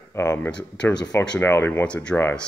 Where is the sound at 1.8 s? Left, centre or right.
Centre.